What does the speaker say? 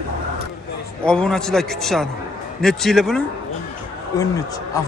Obunachilar kutishadi. Necha yili buni? 13.